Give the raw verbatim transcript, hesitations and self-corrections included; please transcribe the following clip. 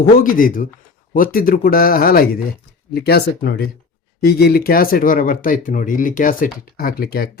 ಹೋಗಿದೆ ಇದು, ಒತ್ತಿದ್ರು ಕೂಡ ಹಾಳಾಗಿದೆ. ಇಲ್ಲಿ ಕ್ಯಾಸೆಟ್ ನೋಡಿ, ಈಗ ಇಲ್ಲಿ ಕ್ಯಾಸೆಟ್ ಹೊರ ಬರ್ತಾ ಇತ್ತು ನೋಡಿ. ಇಲ್ಲಿ ಕ್ಯಾಸೆಟ್ ಹಾಕ್ಲಿಕ್ಕೆ ಆಗ್ತದೆ.